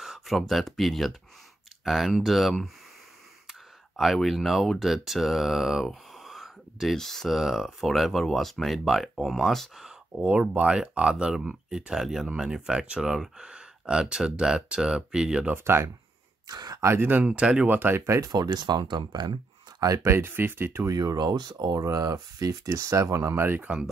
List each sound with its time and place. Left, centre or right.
0.0 s a sound: centre
0.4 s speech: centre
10.5 s speech: centre
15.5 s speech: right
16.4 s a sound: right
16.8 s speech: right
17.1 s speech: centre
17.6 s speech: right
18.2 s speech: right
19.8 s speech: right
20.1 s speech: right
20.9 s speech: right
23.6 s speech: centre